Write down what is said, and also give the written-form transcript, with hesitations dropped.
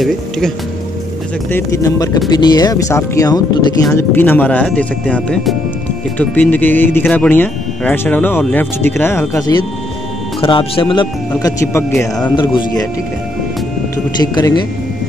अभी, ठीक है। देख सकते हैं 3 नंबर का पिन ये है, अभी साफ़ किया हूँ। तो देखिए यहाँ से पिन हमारा है, देख सकते हैं यहाँ पे एक तो पिन देखिए एक दिख रहा है बढ़िया राइट साइड वाला, और लेफ्ट दिख रहा है हल्का सा ये ख़राब से, मतलब हल्का चिपक गया है, अंदर घुस गया है, ठीक है। तो ठीक करेंगे।